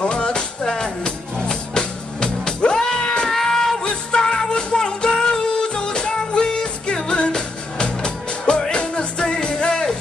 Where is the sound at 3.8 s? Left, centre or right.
Left.